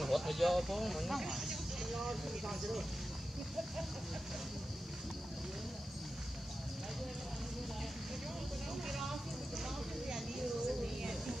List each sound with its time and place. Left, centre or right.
0.0 s speech: centre
8.8 s music: centre
10.4 s a sound: centre